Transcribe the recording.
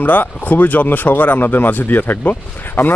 আমরা খুবই যত্ন সহকারে আপনাদের মাঝে দিয়ে থাকবো। আপনারা।